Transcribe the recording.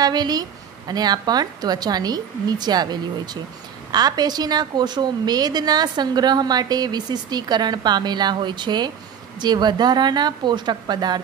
આવેલી અને આ પણ ત્વચાની નીચે આવેલી હોય છે. આ પેશીના કોષો મેદના સંગ્રહ માટે વિશિષ્ટીકરણ પામેલા હોય છે, જે વધારાના પોષક પદાર્થ.